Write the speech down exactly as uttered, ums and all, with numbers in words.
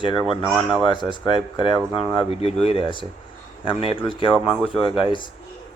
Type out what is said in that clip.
ચેનલમાં નવા નવા સબસ્ક્રાઈબ કર્યા વગર આ વિડીયો જોઈ રહ્યા છે, એમને એટલું જ કહેવા માગું છું કે ગાઈસ.